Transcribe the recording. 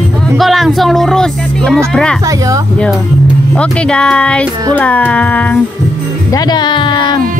Engko langsung lurus ketemu brak. Yo. Oke guys, pulang. Dadah.